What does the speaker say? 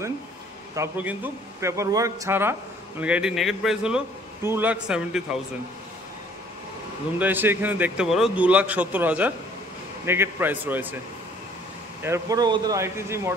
তারপর কিন্তু paper work ছাড়া মানে গাড়িটির নেকেড প্রাইস হলো 2,70,000। তোমরা এসে এখানে দেখতে পারো, 2,70,000 নেকেড প্রাইস রয়েছে। এরপরে ওদের আরেকটি যে মডেল।